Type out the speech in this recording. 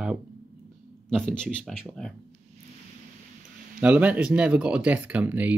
Out. Nothing too special there. Now, Lamenters never got a death company,